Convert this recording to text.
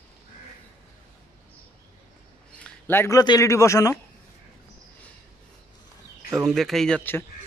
লাইটগুলোতে LED বসানো এবং দেখাই যাচ্ছে।